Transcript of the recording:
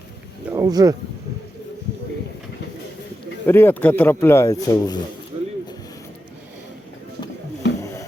Уже редко трапляється вже.